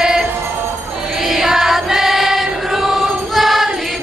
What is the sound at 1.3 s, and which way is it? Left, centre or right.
Choir, centre.